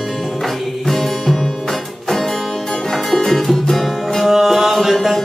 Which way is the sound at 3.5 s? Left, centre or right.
Centre.